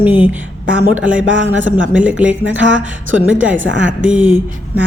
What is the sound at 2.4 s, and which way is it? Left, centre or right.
Speech, right.